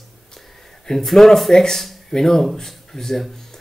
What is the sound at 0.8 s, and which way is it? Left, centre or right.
Speech, centre.